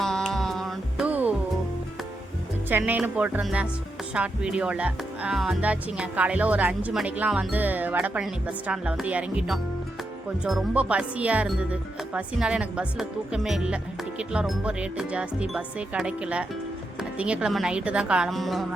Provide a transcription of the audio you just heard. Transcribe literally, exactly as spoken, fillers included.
To சென்னைன்னு போட்டிருந்தேன் short வீடியோவில். வந்தாச்சுங்க. காலையில் ஒரு அஞ்சு மணிக்கெலாம் வந்து வடபழனி பஸ் ஸ்டாண்டில் வந்து இறங்கிட்டோம். கொஞ்சம் ரொம்ப பசியாக இருந்தது. பசினால எனக்கு பஸ்ஸில் தூக்கமே இல்லை. டிக்கெட்லாம் ரொம்ப ரேட்டு ஜாஸ்தி, பஸ்ஸே கிடைக்கல. திங்கக்கிழமை நைட்டு தான் கிளம்புவோம்.